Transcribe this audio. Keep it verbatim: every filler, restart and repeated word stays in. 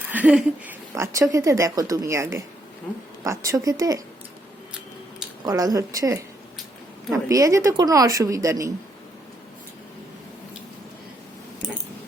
পাচ্ছ খেতে? দেখো তুমি আগে পাচ্ছ খেতে? গলা ধরছে না? পেঁয়াজে তো কোনো অসুবিধা নেই।